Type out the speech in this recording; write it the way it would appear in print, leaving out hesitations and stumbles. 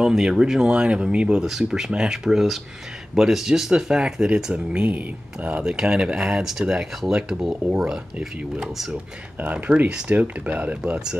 The original line of Amiibo, the Super Smash Bros. But it's just the fact that it's a Mii that kind of adds to that collectible aura, if you will. So I'm pretty stoked about it. But